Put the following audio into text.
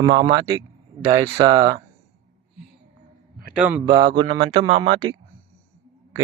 Mga kamatik, dahil sa ito, bago naman to mga kamatik.